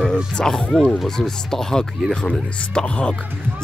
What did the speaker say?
Ծախով, ասում ստահակ երեխաները, ստահակ։